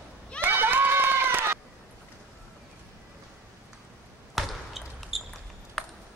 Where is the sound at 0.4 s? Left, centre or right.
Right.